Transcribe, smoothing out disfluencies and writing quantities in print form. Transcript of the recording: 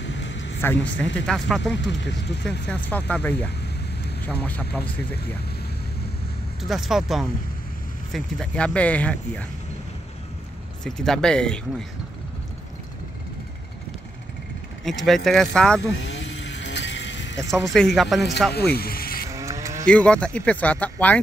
Sai no centro e tá asfaltando tudo, pessoal. Tudo sendo asfaltado aí, ó. Deixa eu mostrar pra vocês aqui, ó. Tudo asfaltando. Sentido é a BR aqui, ó. Sentido a BR, vamos ver. Quem tiver interessado, é só você ligar para negociar o ele. E o gota e pessoal, tá.